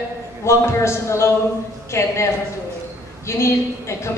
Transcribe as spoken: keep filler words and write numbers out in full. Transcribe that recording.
One person alone can never do it. You need a committee.